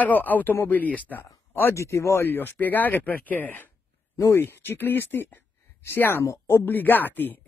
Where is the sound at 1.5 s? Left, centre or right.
Left.